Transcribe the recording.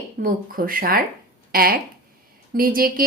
মুখ্য সার। 1. নিজেকে।